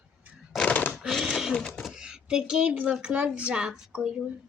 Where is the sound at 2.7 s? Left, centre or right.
Right.